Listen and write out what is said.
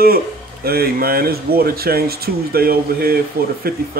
Hey man, it's Water Change Tuesday over here for the 55.